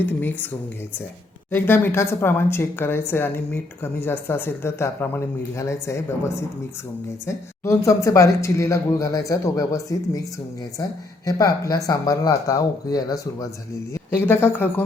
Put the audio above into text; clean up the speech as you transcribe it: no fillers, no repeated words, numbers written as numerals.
Mix करून घ्यायचं आहे. एकदा मिठाचं प्रमाण चेक करायचं आहे आणि मीठ कमी जास्त असेल तर त्याप्रमाणे मीठ घालायचं आहे. व्यवस्थित मिक्स करून घ्यायचं आहे. 2 चमचे बारीक चिरलेला गूळ घालायचा आहे, तो व्यवस्थित मिक्स करून घ्यायचा आहे. हे पहा, आपल्या सांबारला आता उकळी यायला सुरुवात झालेली आहे. एकदा का खळखळून.